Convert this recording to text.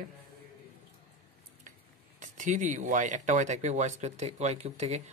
Three Y, একটা Y থাকবে, Y square থেকে ওয়াই কিউব থেকে।